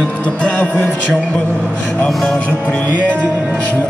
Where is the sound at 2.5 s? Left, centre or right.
Centre.